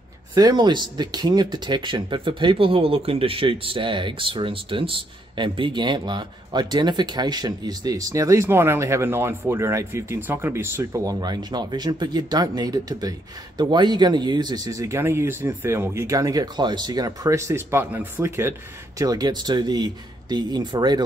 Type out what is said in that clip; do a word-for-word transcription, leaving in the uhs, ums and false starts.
Thermal is the king of detection, but for people who are looking to shoot stags, for instance, and big antler, identification is this. Now, these might only have a nine forty or an eight fifty, and it's not gonna be a super long range night vision, but you don't need it to be. The way you're gonna use this is you're gonna use it in thermal. You're gonna get close. You're gonna press this button and flick it till it gets to the, the infrared.